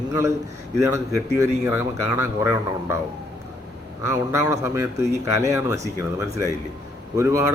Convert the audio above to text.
നിങ്ങൾ ഇത് കണക്ക് കെട്ടി ഒരുങ്ങി ഇറങ്ങുമ്പോൾ കാണാൻ കുറേ എണ്ണം ഉണ്ടാവും. ആ ഉണ്ടാവണ സമയത്ത് ഈ കലയാണ് നശിക്കുന്നത്, മനസ്സിലായില്ലേ? ഒരുപാട്.